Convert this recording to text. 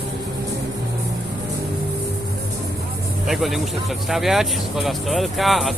Tego nie muszę przedstawiać, Skoda Stoelka, a